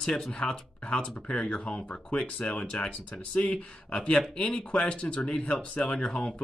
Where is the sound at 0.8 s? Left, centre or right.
Left.